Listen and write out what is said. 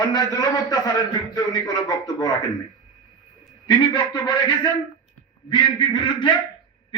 অন্যায় জুলুম অত্যাচারের বিরুদ্ধে উনি কোনো বক্তব্য রাখেন নাই। তিনি বক্তব্য রেখেছেন বিএনপির বিরুদ্ধে।